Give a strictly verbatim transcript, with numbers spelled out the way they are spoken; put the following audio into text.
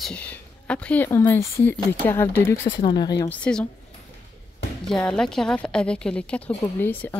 Après, on a ici les carafes de luxe, ça c'est dans le rayon saison. Il y a la carafe avec les quatre gobelets, c'est un.